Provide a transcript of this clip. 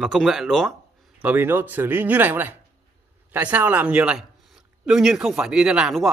Mà công nghệ đó, bởi vì nó xử lý như này này. Tại sao làm nhiều này? Đương nhiên không phải tự nhiên làm, đúng không ạ?